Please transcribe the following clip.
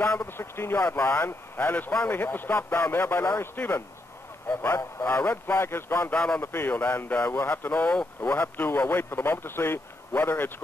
Down to the 16-yard line and is finally hit and stopped down there by Larry Stevens. But a red flag has gone down on the field, and we'll have to wait for the moment to see whether it's